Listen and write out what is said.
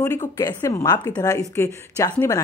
कटोरी को कैसे माप की तरह इसके चाशनी बना।